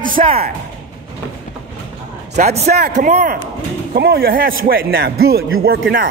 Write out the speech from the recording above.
To side. Side to side, come on. Come on, your hair sweating now. Good, you working out.